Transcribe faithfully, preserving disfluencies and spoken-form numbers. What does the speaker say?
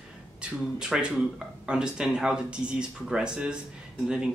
To try to understand how the disease progresses in living.